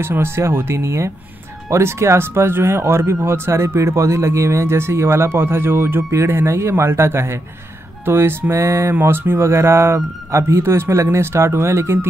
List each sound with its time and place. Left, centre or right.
0.0 s speech: right